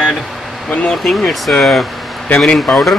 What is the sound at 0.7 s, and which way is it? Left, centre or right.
Speech, centre.